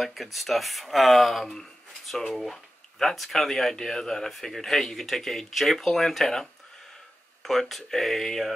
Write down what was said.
That good stuff. So that's kind of the idea that I figured, hey, you could take a J-pole antenna, put a